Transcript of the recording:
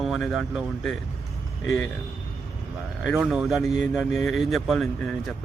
అనే దాంట్లో ఉంటే I don't know దాన్ని ఏం చెప్పాలి నేను చెప్ప.